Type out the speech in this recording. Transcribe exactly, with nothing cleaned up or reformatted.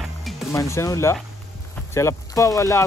ഒരു മനുഷ്യനുമില്ല. ചിലപ്പോൾ വല്ല.